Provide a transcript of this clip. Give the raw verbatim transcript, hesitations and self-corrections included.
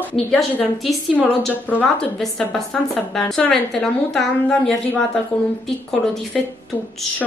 Mi piace tantissimo, l'ho già provato e veste abbastanza bene. Solamente la mutanda mi è arrivata con un piccolo difettuccio.